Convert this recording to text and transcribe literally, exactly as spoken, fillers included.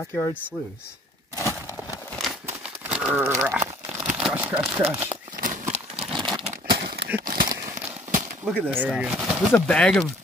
Backyard Sleuths. Crush, crush, crush. Look at this stuff. This is a bag of